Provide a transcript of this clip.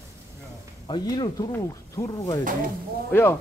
아, 이리로 도로로 가야지. 야.